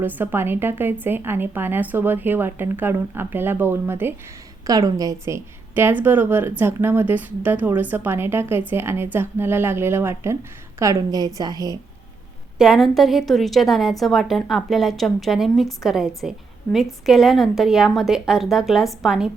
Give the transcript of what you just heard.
थोडंसं पाणी टाकायचे आणि पाण्यासोबत हे वाटण काढून आपल्याला बाउलमध्ये काढून घ्यायचे. त्याचबरोबर झाकणामध्ये सुद्धा थोडंसं पाणी टाकायचे आणि झाकणाला लागलेलं वाटण काढून घ्यायचं आहे. त्यानंतर हे तुरीच्या दाण्याचं वाटण आपल्याला चमच्याने मिक्स करायचे. मिक्स केल्यानंतर यामध्ये अर्धा ग्लास पाणी.